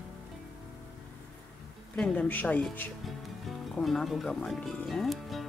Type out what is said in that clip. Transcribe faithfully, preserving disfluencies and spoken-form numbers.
Prindem și aici cu una rugămălie.